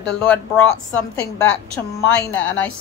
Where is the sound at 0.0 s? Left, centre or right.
Centre.